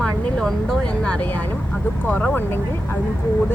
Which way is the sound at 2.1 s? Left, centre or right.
Centre.